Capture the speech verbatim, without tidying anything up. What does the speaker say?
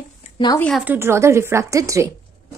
Now we have to draw the refracted ray.